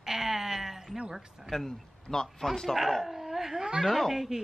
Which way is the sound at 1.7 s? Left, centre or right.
Centre.